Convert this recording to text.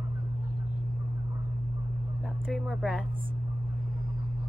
About 3 more breaths.